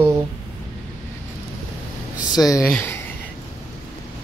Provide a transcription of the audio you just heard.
Se.